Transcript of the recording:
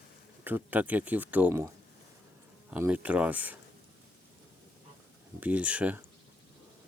Тут так, як і в тому. Амітраз більше.